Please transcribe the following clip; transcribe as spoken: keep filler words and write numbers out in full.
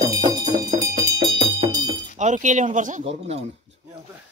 अरू के ल्याउनु पर्छ? घरको पनि आउनु।